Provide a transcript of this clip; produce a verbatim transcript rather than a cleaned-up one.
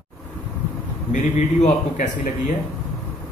मेरी वीडियो आपको कैसी लगी है?